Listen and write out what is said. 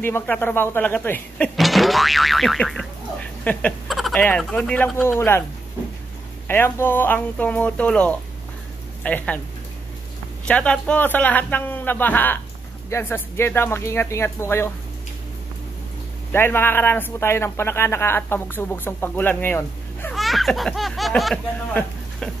Hindi magtatrabaho talaga to eh. Ayan, kung hindi lang po ulan. Ayan po ang tumutulo. Ayan. Shoutout po sa lahat ng nabaha dyan sa Jeddah. Mag-ingat-ingat po kayo. Dahil makakaranas po tayo ng panakanaka at pamugsubugsong pagulan ngayon.